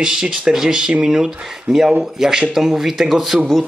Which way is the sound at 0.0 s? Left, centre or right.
Centre.